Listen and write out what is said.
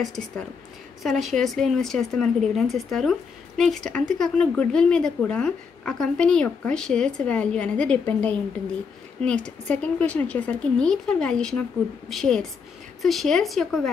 ఇస్తారు. సో అలా షేర్స్లో ఇన్వెస్ట్ చేస్తే మనకి డివిడెండ్స్ ఇస్తారు. నెక్స్ట్ అంతేకాకుండా గుడ్ will మీద కూడా ఆ కంపెనీ యొక్క షేర్స్ వాల్యూ అనేది డిపెండ్ అయి ఉంటుంది. Next second question వచ్చేసరికి need for valuation of good shares. So shares యొక్క